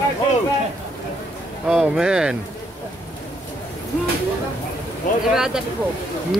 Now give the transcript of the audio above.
Oh man. Never had that before.